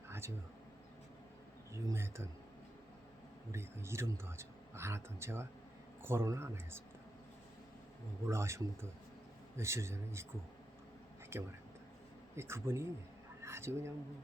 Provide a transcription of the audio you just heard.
아주 유명했던 우리 그 이름도 아주 많았던, 제가 거론을 안 하겠습니다. 뭐 올라가신 분도 며칠 전에 있고 했게 말입니다. 그분이 아주 그냥 뭐.